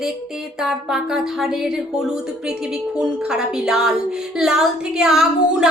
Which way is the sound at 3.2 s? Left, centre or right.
Right.